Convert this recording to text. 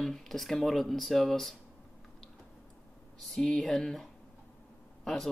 Des gemoddeten Servers. Sehen. Also.